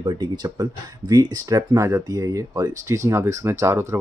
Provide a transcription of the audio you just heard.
Liberty की चप्पल we strap में आ जाती है ये, और स्टिचिंग आप देख सकते हैं चारों तरफ।